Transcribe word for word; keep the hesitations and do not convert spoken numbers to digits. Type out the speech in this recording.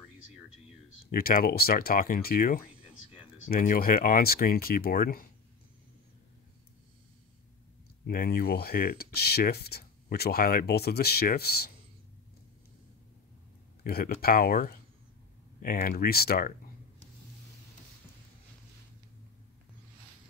Your tablet will start talking to you. And then you'll hit on-screen keyboard. And then you will hit shift, which will highlight both of the shifts. You'll hit the power and restart.